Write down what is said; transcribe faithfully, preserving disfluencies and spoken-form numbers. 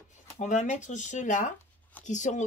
On va mettre ceux-là qui sont